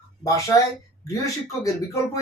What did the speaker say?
বাসায় গৃহশিক্ষকের বিকল্প।